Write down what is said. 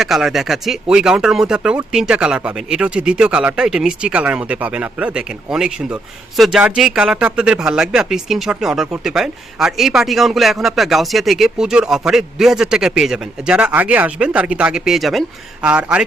Colour দেখাচ্ছি, ওই গাউনটার মধ্যে আপনারা মোট তিনটা কালার পাবেন। এটা হচ্ছে দ্বিতীয় কালারটা, এটা মিষ্টি কালারের মধ্যে পাবেন আপনারা, দেখেন অনেক সুন্দর। সো যার যেই কালারটা আপনাদের ভালো লাগবে আপনি স্ক্রিনশট নিয়ে অর্ডার করতে পারেন। আর এই পার্টি গাউনগুলো এখন আপনার গাউসিয়া থেকে পুজোর অফারে 2000 টাকায় পেয়ে যাবেন। যারা আগে আসবেন তারা কিন্তু আগে পেয়ে যাবেন। আর আরেক